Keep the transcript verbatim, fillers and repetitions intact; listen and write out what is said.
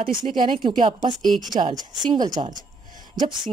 इसलिए कह रहे हैं क्योंकि आपके पास एक ही चार्ज है, सिंगल चार्ज। जब।